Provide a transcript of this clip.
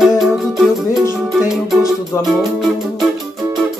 Do teu beijo tem o gosto do amor.